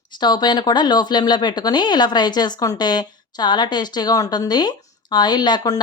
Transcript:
Stove పైన కూడా లో ఫ్లేమ్లో పెట్టుకుని ఇలా ఫ్రై చేసుకుంటే చాలా టేస్టీగా ఉంటుంది. ఆయిల్ లేకుండా.